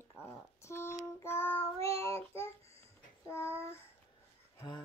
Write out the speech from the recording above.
Tingle with the.